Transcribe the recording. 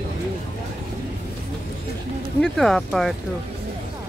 Itu apa itu?